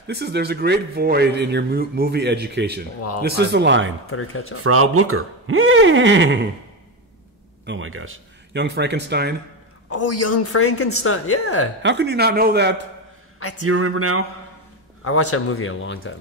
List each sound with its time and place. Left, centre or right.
0.0 s speech: right
4.1 s a woman's voice: left
4.6 s speech: right
7.6 s speech: right
9.8 s a woman's voice: left
11.8 s speech: right
13.7 s speech: right
15.0 s a woman's voice: left